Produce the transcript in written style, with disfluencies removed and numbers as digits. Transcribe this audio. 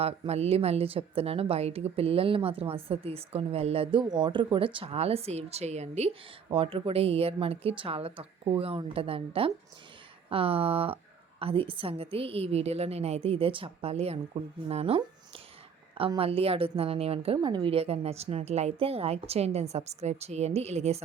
మళ్ళీ మళ్ళీ చెప్తున్నాను, బయటికి పిల్లల్ని మాత్రం అస్సలు తీసుకొని వెళ్ళొద్దు. వాటర్ కూడా చాలా సేవ్ చేయండి. వాటర్ కూడా ఈ ఇయర్ మనకి చాలా తక్కువగా ఉంటుందంట. అది సంగతి. ఈ వీడియోలో నేనైతే ఇదే చెప్పాలి అనుకుంటున్నాను. మళ్ళీ అడుగుతున్నానని ఏమనుకో, మన వీడియో కానీ నచ్చినట్లయితే లైక్ చేయండి అండ్ సబ్స్క్రైబ్ చేయండి. ఇలాగే.